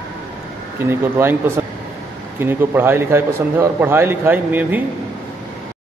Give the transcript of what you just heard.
किन्हीं को ड्राइंग पसंद, किन्हीं को पढ़ाई लिखाई पसंद है और पढ़ाई लिखाई में भी।